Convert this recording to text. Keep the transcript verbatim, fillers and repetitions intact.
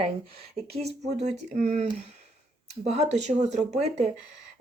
Якісь будуть багато чого зробити.